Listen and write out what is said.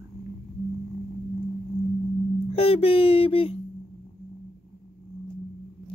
Hey, baby.